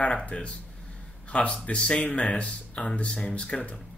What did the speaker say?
Characters have the same mesh and the same skeleton.